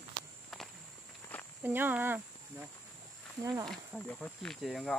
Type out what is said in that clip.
Nyob, nyob los. Yuav qhov cij ces nqa.